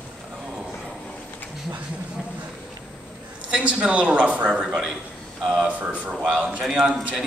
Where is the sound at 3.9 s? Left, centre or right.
Right.